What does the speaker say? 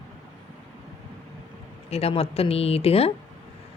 ఇలా మొత్తం నీట్గా.